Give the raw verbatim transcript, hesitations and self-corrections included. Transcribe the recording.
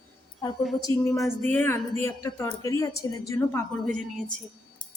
আর করবো চিংড়ি মাছ দিয়ে আলু দিয়ে একটা তরকারি, আর ছেলের জন্য পাঁপড় ভেজে নিয়েছি।